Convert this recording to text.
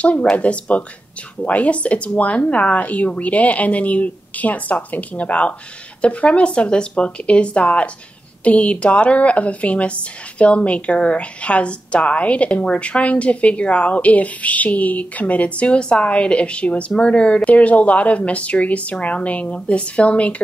Actually read this book twice. It's one that you read it and then you can't stop thinking about. The premise of this book is that the daughter of a famous filmmaker has died, and we're trying to figure out if she committed suicide, if she was murdered. There's a lot of mystery surrounding this filmmaker.